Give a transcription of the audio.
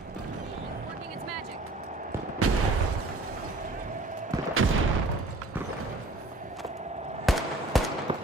It's working its magic.